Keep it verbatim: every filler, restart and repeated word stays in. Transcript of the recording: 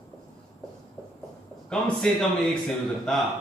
कम से कम एक संयोजकता।